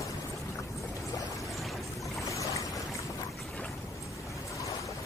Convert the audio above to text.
(no speech)